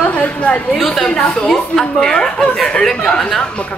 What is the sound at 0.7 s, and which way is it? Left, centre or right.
Speech, centre.